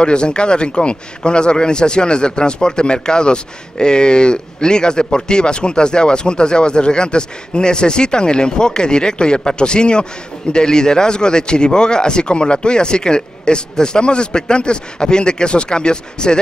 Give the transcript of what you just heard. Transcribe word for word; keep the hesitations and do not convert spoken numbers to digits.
En cada rincón, con las organizaciones del transporte, mercados, eh, ligas deportivas, juntas de aguas, juntas de aguas de regantes, necesitan el enfoque directo y el patrocinio del liderazgo de Chiriboga, así como la tuya, así que es, estamos expectantes a fin de que esos cambios se den.